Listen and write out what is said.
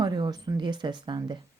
Arıyorsun diye seslendi.